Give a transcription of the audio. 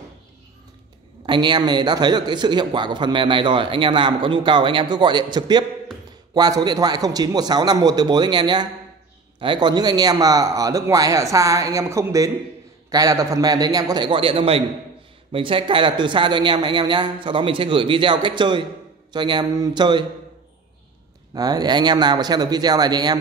Anh em này đã thấy được cái sự hiệu quả của phần mềm này rồi. Anh em nào mà có nhu cầu anh em cứ gọi điện trực tiếp qua số điện thoại 091651 4 anh em nhé. Đấy, còn những anh em mà ở nước ngoài hay ở xa, anh em không đến cài đặt phần mềm thì anh em có thể gọi điện cho mình. Mình sẽ cài đặt từ xa cho anh em nhé. Sau đó mình sẽ gửi video cách chơi cho anh em chơi. Đấy, để anh em nào mà xem được video này thì anh em.